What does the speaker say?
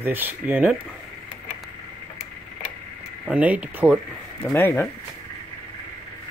This unit, I need to put the magnet.